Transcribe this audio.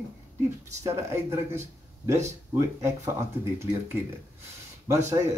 Die stelle uitdrukkings, dis hoe ek vir Antoinette leer ken het. Maar sy